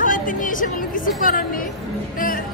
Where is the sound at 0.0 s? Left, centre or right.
Left.